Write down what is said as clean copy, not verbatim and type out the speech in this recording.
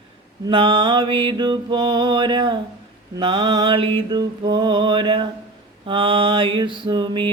നാവിതു പോരാ നാളിതു പോരാ ആയുസ്സുമി.